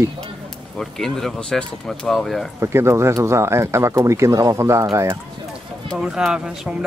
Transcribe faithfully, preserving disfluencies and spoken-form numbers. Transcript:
Voor kinderen van zes tot en met twaalf jaar. Voor kinderen van zes tot twaalf. En, en waar komen die kinderen allemaal vandaan rijden? Bodegraven, Zwammerdam.